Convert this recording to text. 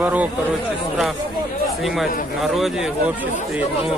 Короче, страх снимать в народе, в обществе, но.